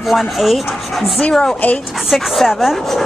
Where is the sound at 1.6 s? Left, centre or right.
Left.